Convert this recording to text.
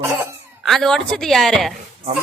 அது உடைச்சது யாரு?